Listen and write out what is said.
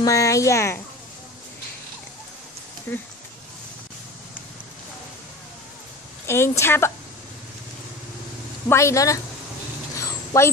ម៉ាយ៉ាអេងឆាប់វាយแล้วណាវាយ។